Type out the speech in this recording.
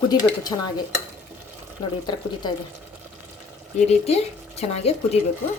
ಕುದಿಬೇಕು ಚೆನ್ನಾಗಿ. ನೋಡಿ, ಈ ಥರ ಕುದೀತಾ ಇದೆ. ಈ ರೀತಿ ಚೆನ್ನಾಗಿ ಕುದಿಬೇಕು.